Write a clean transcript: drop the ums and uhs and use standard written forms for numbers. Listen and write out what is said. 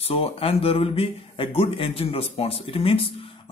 So, and there will be a good engine response. It means